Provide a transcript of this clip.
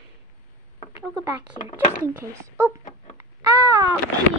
I'll go back here just in case. Oh, ouchie.